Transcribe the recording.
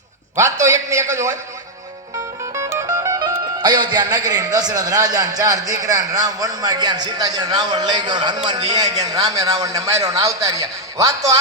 વાત તો એકની એક જ હોય. અયોધ્યા નગરી, દશરથ રાજા, ચાર દીકરા, રામ વનમાં ગયા, સીતાજી રાવણ લઈ ગયો, હનુમાનજી અહીંયા ગયા, રામે રાવણને માર્યો ને આવતા રહ્યા. વાત તો.